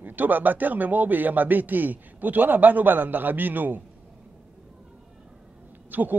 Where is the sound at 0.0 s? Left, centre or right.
Right.